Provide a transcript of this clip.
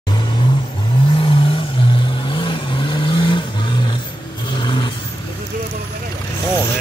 Joder.